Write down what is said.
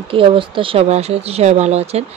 কি অবস্থা সবার? আশা করছি সবাই ভালো আছেন।